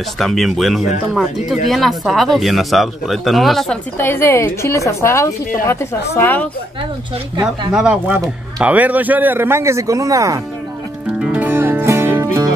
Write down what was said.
Están bien buenos, miren. Tomatitos bien asados. Bien asados, por ahí están unas. Toda La salsita es de chiles asados y tomates asados. Nada aguado. A ver, don Shori, arremánguese con una.